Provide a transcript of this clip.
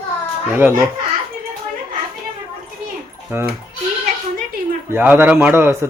ಹೆಂಗಲ್ವ? Coffee ಬೇಕು ಅಂದ್ರೆ ಕಾಫಿನೇ ಮಾಡ್ಕೊಡ್ತೀನಿ. ಹಾಂ. ಟೀ ಬೇಕು ಅಂದ್ರೆ ಟೀ ಮಾಡ್ಕೊಡ್ತೀನಿ. ಯಾವ್ದಾರ ಮಾಡೋ.